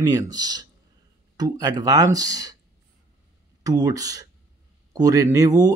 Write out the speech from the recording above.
Ukrainians to advance towards Korenevo